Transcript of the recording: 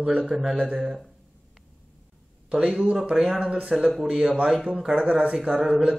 உங்களுக்கு நல்லது. தொலைதூர பிரயாணங்கள் செல்லக்கூடிய வாய்ப்பும் கடகராசிக்காரர்களுக்கு.